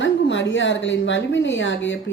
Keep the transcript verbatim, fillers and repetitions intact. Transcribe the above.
வணங்கும் அடியார்களின் வல்வினையாகிய.